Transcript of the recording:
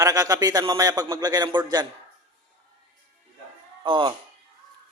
Para kakapitan mamaya pag maglagay ng board dyan. Oo.